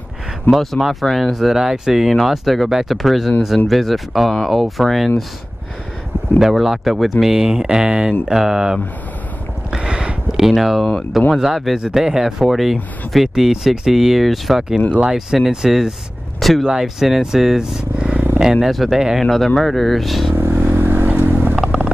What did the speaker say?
Most of my friends that I actually, you know, I still go back to prisons and visit old friends that were locked up with me, and you know, the ones I visit, they have 40, 50, 60 years fucking life sentences, 2 life sentences, and that's what they have, you know, they're murderers.